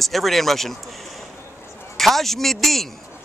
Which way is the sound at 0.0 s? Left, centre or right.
Centre.